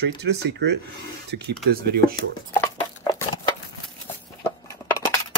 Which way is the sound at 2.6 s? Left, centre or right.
Centre.